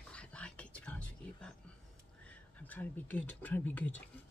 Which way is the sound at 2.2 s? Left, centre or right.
Centre.